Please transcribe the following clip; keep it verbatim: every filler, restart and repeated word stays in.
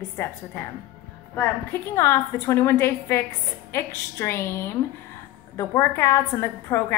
Steps with him. But I'm kicking off the twenty-one day Fix Extreme, the workouts and the program.